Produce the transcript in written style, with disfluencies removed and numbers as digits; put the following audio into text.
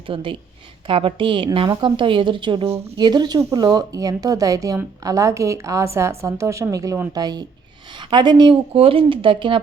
కాబట్టి నమ్మకంతో ఎదురుచూడు. ఎదురుచూపులో ఎంతో ధైర్యం, అలాగే ఆశ, సంతోషం మిగిలి ఉంటాయి. అది నీవు కోరింది దక్కిన.